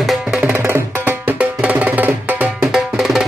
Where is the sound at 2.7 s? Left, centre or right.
Centre.